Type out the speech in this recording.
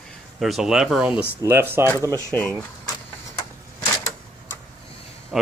There's a lever on the left side of the machine.